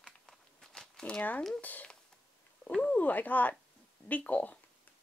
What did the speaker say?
And, ooh, I got Riko.